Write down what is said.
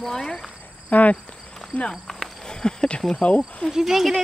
Wire? No. I don't know. Do you think it